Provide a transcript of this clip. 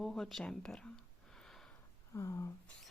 Джемпера.